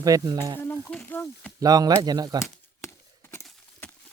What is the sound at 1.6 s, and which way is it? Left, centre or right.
Speech, right.